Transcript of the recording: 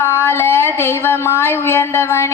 வாழ தெய்வமாய் உயர்ந்தவனே.